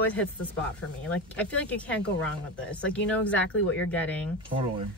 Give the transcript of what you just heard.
Always hits the spot for me. Like, I feel like you can't go wrong with this. Like, you know exactly what you're getting. Totally.